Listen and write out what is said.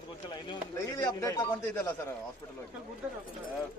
Daily update ತಗೊಂತಿದ್ದಲ್ಲ sir hospital ಹೋಗಿ.